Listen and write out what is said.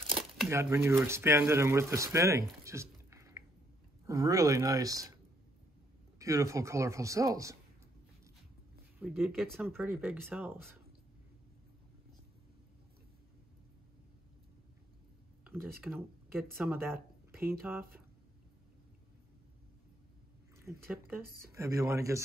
You got when you expanded them with the spinning. Just really nice, beautiful, colorful cells. We did get some pretty big cells. I'm just gonna get some of that paint off and tip this. Maybe you want to get